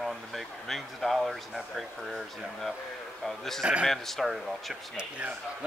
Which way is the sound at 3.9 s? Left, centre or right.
Centre.